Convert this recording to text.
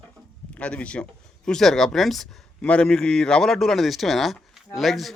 అది విషయం. చూశారు కదా ఫ్రెండ్స్, మరి మీకు ఈ రవ్వ లడ్డూలు అనేది ఇష్టమేనా? లైక్.